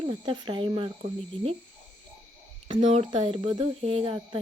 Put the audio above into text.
ಮತ್ತು ಫ್ರೈ ಮಾಡ್ಕೊಂಡಿದ್ದೀನಿ. ನೋಡ್ತಾ ಇರ್ಬೋದು ಹೇಗಾಗ್ತಾ.